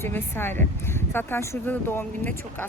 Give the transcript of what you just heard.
Vesaire. Zaten şurada da doğum gününe çok az.